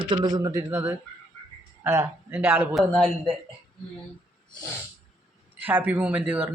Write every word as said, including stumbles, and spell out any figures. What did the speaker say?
എടുത്തുകൊണ്ട് തിന്നിട്ടിരുന്നത്. അതാ നിന്റെ ആൾ പോയി. പതിനാലിന്റെ ഹാപ്പി മൂമെൻറ്റ് പറഞ്ഞു.